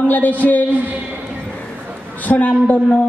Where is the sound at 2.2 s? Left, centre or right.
Left.